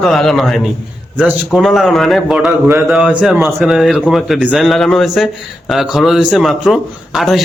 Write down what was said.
লাগানো হয়নি, জাস্ট কোনা লাগানো হয়নি, বর্ডার ঘুরে দেওয়া হয়েছে আর মাঝখানে এরকম একটা ডিজাইন লাগানো হয়েছে। খরচ হয়েছে মাত্র 28।